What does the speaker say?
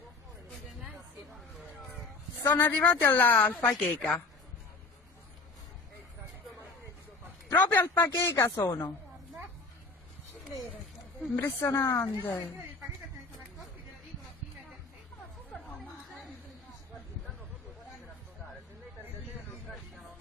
Sono arrivati al Pacheca. Proprio al Pacheca sono. Impressionante.